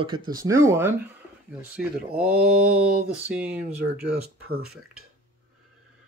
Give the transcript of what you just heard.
Look at this new one, you'll see that all the seams are just perfect.